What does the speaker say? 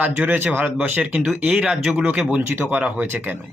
রাজ্য রয়েছে ভারতবর্ষের, কিন্তু এই রাজ্যগুলোকে বঞ্চিত করা হয়েছে কেন?